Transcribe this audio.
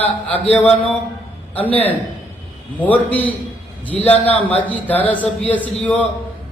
આગેવાનો અને મોરબી જિલ્લાના માજી ધારાસભ્યશ્રીઓ.